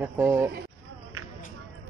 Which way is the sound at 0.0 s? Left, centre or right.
Centre.